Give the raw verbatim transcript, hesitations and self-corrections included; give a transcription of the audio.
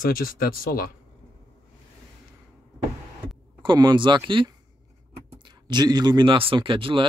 Esse teto solar. Comandos aqui de iluminação, que é de L E